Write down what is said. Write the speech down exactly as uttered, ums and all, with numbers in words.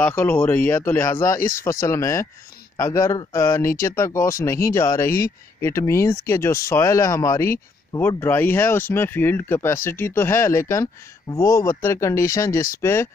दाखिल हो रही है। तो लिहाजा इस फसल में अगर नीचे तक ओस नहीं जा रही, it means कि जो सॉयल है हमारी वो ड्राई है, उसमें फील्ड कैपेसिटी तो है लेकिन वो वत्तर कंडीशन जिस पे।